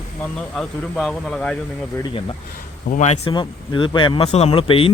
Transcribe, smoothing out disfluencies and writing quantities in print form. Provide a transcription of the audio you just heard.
വന്ന് അത് തുരുമ്പാകും എന്നുള്ള കാര്യം നിങ്ങൾ പേടിക്കണ്ട. അപ്പോൾ മാക്സിമം ഇതിപ്പോൾ MS നമ്മൾ പെയിൻറ്റ്.